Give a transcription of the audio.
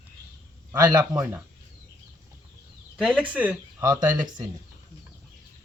I love ময়না। তাই লেখছে? হ্যাঁ, তাই লিখছি।